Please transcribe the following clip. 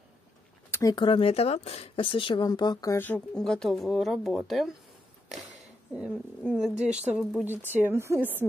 И кроме этого, я еще вам покажу готовую работу. Надеюсь, что вы будете.